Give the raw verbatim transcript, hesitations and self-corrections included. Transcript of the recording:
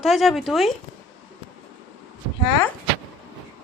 কোথায় যাবি তুই? হ্যাঁ।